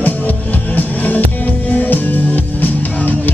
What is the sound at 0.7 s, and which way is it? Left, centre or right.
Music, left.